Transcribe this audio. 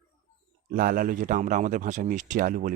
লাল আলু, যেটা আমরা আমাদের ভাষায় মিষ্টি আলু বলি।